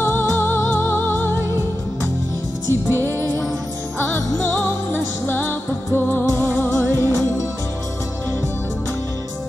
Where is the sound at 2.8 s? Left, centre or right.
Right.